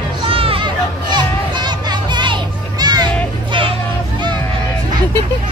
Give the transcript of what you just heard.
5, 6, 7, 8, 9, 10.